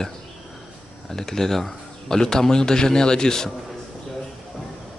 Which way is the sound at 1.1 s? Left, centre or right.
Centre.